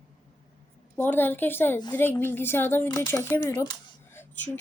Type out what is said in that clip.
Bu arada arkadaşlar, direkt bilgisayardan video çekemiyorum. Çünkü